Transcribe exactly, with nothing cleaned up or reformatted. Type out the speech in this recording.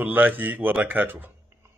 Allahi wa barakatuh.